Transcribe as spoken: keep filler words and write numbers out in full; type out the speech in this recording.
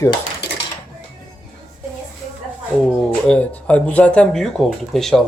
Oo, evet. Hayır, bu zaten büyük oldu beş altı.